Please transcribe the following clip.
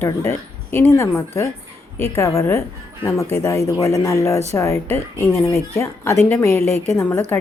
ഇനി നമുക്ക് ഈ കവറ് നമുക്കിതാ ഇതുപോലെ നല്ല വശമായിട്ട് ഇങ്ങനെ വയ്ക്കുക. അതിന്റെ മേളിലേക്ക് നമ്മൾ